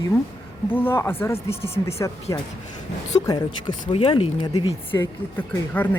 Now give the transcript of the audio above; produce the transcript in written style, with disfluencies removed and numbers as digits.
Була, а зараз 275. Цукерочки, своя лінія. Дивіться, який такий гарний.